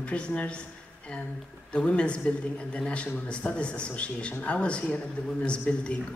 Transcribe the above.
Prisoners and the Women's Building and the National Women's Studies Association. I was here at the Women's Building.